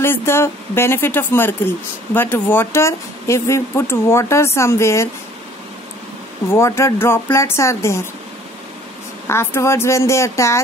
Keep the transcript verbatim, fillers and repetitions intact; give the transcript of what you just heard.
Is the benefit of mercury. But water, if we put water somewhere, water droplets are there. Afterwards, when they attach